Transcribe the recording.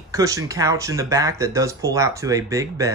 Cushion couch in the back that does pull out to a big bed.